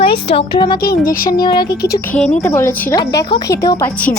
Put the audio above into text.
Guys, doctor আমাকে injection নেওয়ার আগে কিছু খেয়ে নিতে বলেছিল, আর দেখো খেতেও পারছি না।